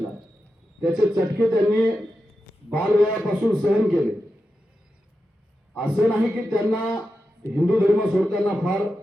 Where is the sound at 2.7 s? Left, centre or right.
Centre.